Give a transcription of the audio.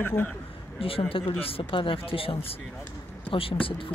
10 listopada w 1820.